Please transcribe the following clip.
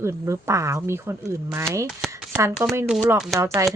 อื่นหรือเปล่า มีคนอื่นไหม ฉันก็ไม่รู้หรอกเดาใจ